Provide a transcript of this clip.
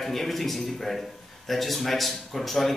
Everything's integrated. That just makes controlling